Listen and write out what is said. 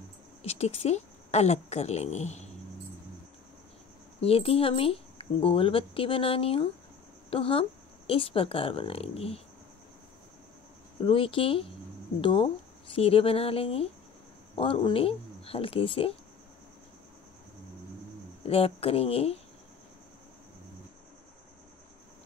Stick से अलग कर लेंगे। यदि हमें गोल बत्ती बनानी हो तो हम इस प्रकार बनाएंगे। रुई के दो सिरे बना लेंगे और उन्हें हल्के से रैप करेंगे।